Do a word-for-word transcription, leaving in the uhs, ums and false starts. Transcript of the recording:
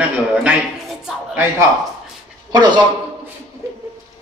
那个那一那一套，或者说。